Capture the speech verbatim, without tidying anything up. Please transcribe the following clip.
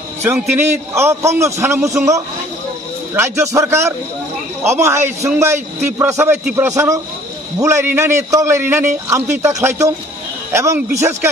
जों তিনি অকংনো সানো মুসুঙ্গ রাজ্য সরকার অমহাই जोंबाই তিপ্রাসা বাই তিপ্রাসানো বুলাই রিনানি তগলাই রিনানি আমতি তা খাইতং এবং বিশেষ।